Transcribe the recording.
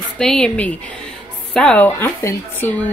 Understand me? So I'm finna to